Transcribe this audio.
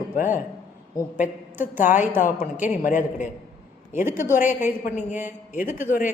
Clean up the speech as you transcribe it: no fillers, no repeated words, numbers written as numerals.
கொடுப்ப? உன் பெத்த தாய் தகப்பனுக்கே நீ மரியாதை கிடையாது. எதுக்கு துரையை கைது பண்ணீங்க? எதுக்கு துரையை?